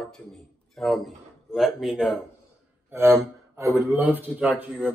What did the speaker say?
To me, tell me, let me know. I would love to talk to you.